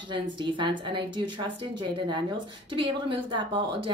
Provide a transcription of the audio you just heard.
Washington's defense, and I do trust in Jayden Daniels to be able to move that ball